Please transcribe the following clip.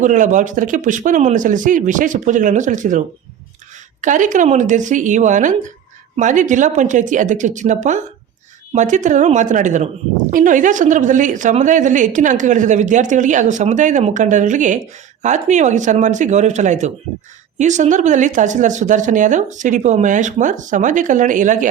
ಗುರುಗಳ ಭಾವಚಿತ್ರಕ್ಕೆ ಪುಷ್ಪನಮನ ಸಲ್ಲಿಸಿ ವಿಶೇಷ ಪೂಜೆಗಳನ್ನು ಸಲ್ಲಿಸಿದರು. ಕಾರ್ಯಕ್ರಮವನ್ನು ಉದ್ದೇಶಿಸಿ ಇ ಆನಂದ್, ಮಾಜಿ ಜಿಲ್ಲಾ ಪಂಚಾಯಿತಿ ಅಧ್ಯಕ್ಷ ಚಿನ್ನಪ್ಪ ಮತ್ತಿತರರು ಮಾತನಾಡಿದರು. ಇನ್ನು ಇದೇ ಸಂದರ್ಭದಲ್ಲಿ ಸಮುದಾಯದಲ್ಲಿ ಹೆಚ್ಚಿನ ಅಂಕ ಗಳಿಸಿದ ವಿದ್ಯಾರ್ಥಿಗಳಿಗೆ ಹಾಗೂ ಸಮುದಾಯದ ಮುಖಂಡರಿಗೆ ಆತ್ಮೀಯವಾಗಿ ಸನ್ಮಾನಿಸಿ ಗೌರವಿಸಲಾಯಿತು. ಈ ಸಂದರ್ಭದಲ್ಲಿ ತಹಸೀಲ್ದಾರ್ ಸುದರ್ಶನ್ ಯಾದವ್, ಸಿಡಿಪಿಒ ಮಹೇಶ್ ಕುಮಾರ್, ಸಮಾಜ ಕಲ್ಯಾಣ ಇಲಾಖೆ.